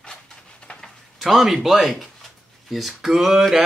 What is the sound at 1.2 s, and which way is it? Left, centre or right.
Speech, centre.